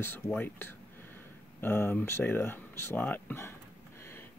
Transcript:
This white SATA slot.